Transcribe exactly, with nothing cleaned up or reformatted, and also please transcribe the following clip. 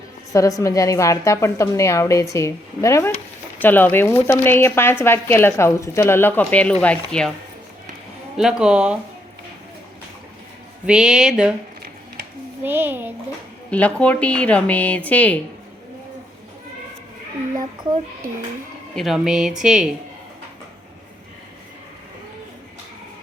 સરસ મજાની વાર્તા પણ તમને આવડે છે, બરાબર? ચલો, હવે હું તમને અહીંયા પાંચ વાક્ય લખાવું છું. ચલો, લખો. પહેલું વાક્ય લખો. વેદ વેદ લખોટી રમે છે. લખોટી રમે છે.